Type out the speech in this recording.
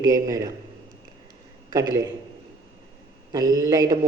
വീഡിയോയും വരാം. കണ്ടില്ലേ, നല്ല അതിന്റെ.